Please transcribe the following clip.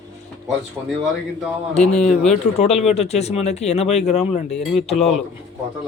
వాళ్ళు శనివారం কিন্তু আমার దీని wait, total weight వచ్చేసి మనకి 80 గ్రాములు అండి, 8 తులాలు. কথা।